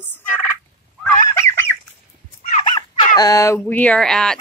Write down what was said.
We are at